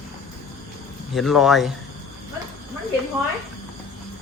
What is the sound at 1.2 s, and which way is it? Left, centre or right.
Speech, centre.